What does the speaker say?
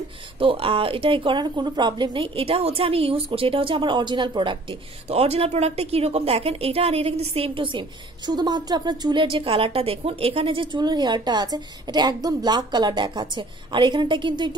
তো এটা করার কোনো প্রবলেম নেই। এটা হচ্ছে আমি ইউজ করছি, এটা হচ্ছে আমার অরিজিনাল প্রোডাক্টটি। তো অরিজিনাল প্রোডাক্টটি কীরকম দেখেন, এটা আর এটা কিন্তু same to same, শুধুমাত্র আপনার চুলের যে কালারটা দেখুন, এখানে যে চুলের হেয়ারটা আছে এটা একদম ব্ল্যাক কালার দেখাচ্ছে, আর এখানটা কিন্তু একটু